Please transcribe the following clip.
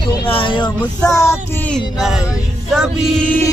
Kung ayaw mo sa'kin ay sabihin.